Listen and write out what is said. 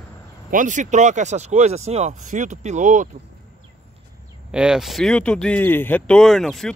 Quando se troca essas coisas assim, ó, filtro piloto, filtro de retorno, filtro.